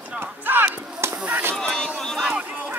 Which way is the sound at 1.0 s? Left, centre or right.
Right.